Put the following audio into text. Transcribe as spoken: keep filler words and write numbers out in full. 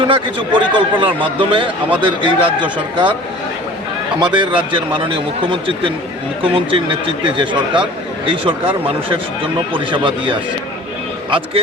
না কিছু পরিকল্পনার মাধ্যমে আমাদের এই রাজ্য সরকার, আমাদের রাজ্যের মাননীয় মুখ্যমন্ত্রীর মুখ্যমন্ত্রীর নেতৃত্বে যে সরকার, এই সরকার মানুষের জন্য পরিষেবা দিয়ে আসছে। আজকে।